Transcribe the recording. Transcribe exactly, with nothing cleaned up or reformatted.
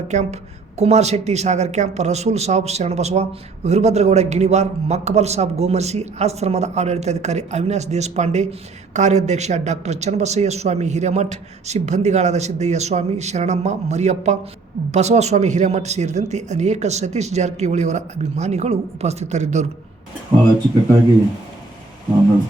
Camp, Kumar Shetty Sagar camp, ರಸೂಲ್ ಸಾಬ್ ಶರಣಬಸವ, ವೀರಭದ್ರಗೌಡ ಗಿಣಿವಾರ್, ಮಕ್ಬಲ್ ಸಾಬ್ ಗೋಮರ್ಸಿ, ಆಶ್ರಮದ ಆಡಳಿತಾಧಿಕಾರಿ ಅವಿನಾಶ್ ದೇಶಪಾಂಡೆ, ಕಾರ್ಯಾಧ್ಯಕ್ಷ ಡಾಕ್ಟರ್ ಚನ್ನಬಸಯ್ಯ ಸ್ವಾಮಿ ಹಿರೇಮಠ್, ಸಿಬ್ಬಂದಿಗಳಾದ ಸಿದ್ದಯ್ಯ ಸ್ವಾಮಿ, ಶರಣಮ್ಮ, ಮರಿಯಪ್ಪ, ಬಸವಸ್ವಾಮಿ ಹಿರೇಮಠ್ ಸೇರಿದಂತೆ ಅನೇಕ ಸತೀಶ್ ಜಾರಕಿಹೊಳಿಯವರ ಅಭಿಮಾನಿಗಳು ಉಪಸ್ಥಿತರಿದ್ದರು. ಭಾಳ ಅಚ್ಚುಕಟ್ಟಾಗಿ ನಾವು.